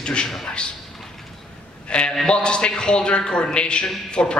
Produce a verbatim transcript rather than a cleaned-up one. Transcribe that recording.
Institutionalized. And multi-stakeholder coordination for